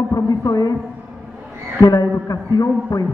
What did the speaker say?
Compromiso es que la educación pues